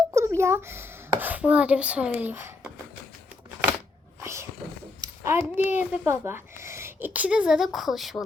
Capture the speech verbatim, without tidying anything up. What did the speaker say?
Okudum ya. Bu anneme söylemeliyim. Ay. Anne ve baba. İkinize de konuşmalıyım.